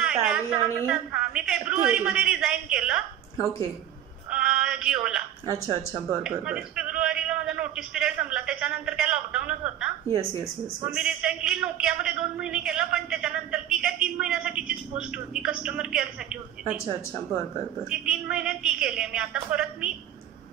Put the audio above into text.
Tally आणि हा, मी फेब्रुवारीमध्ये रिझाईन केलं. जिओला. अच्छा, बर बर बर. 28 फेब्रुवारीला माझा नोटीस पिरियड संपला. त्याच्यानंतर काय लॉकडाऊनच होता. Yes yes yes मग मी रिसेंटली नोकियामध्ये 2 महिने केलं, पण त्याच्यानंतर ती काय 3 महिन्यासाठीचीच पोस्ट होती, कस्टमर केअर साठी होती ती. अच्छा, बर बर बर. ती 3 महिने ती केली मी. आता परत मी.